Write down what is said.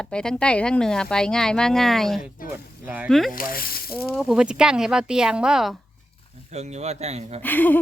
ไปทั้งใต้ทั้งเหนือไปง่ายมาง่าย โอ้ยจวดหลายก็บ่ไหว โอ้ผู้เพนจิกั้งให้เบาเตียงบ่ เทิงอยู่ว่าจ้างให้ครับ